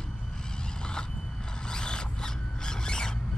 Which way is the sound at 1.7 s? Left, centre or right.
Left.